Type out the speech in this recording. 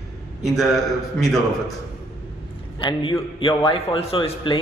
In the middle of it. And your wife also is playing?